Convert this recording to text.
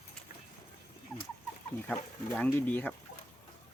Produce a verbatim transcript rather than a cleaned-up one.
นี่ครับยางดีๆครับ